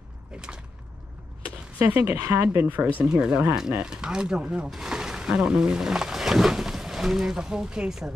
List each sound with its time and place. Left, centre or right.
1.8 s speech: right
2.2 s speech: right
2.6 s speech: right
3.1 s speech: centre